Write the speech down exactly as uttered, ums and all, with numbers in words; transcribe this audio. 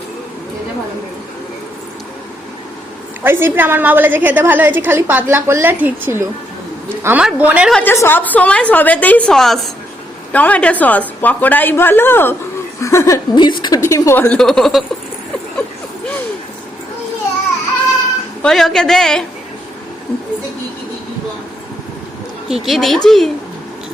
খেতে ভালো হয়েছে। ওই সিপটা আমার মা বলেছে খেতে ভালো হয়েছে, খালি পাতলা করলে ঠিক ছিল। আমার বোনের হচ্ছে সব সময় সবেতেই sauce, tomato sauce, পকোড়াই বলো বিস্কুটই বলো। ওই ওকে দে। কি কি দিয়েছি?